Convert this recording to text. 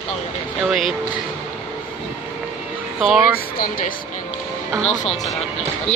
Oh, wait. Thor. Thunders and no phones allowed.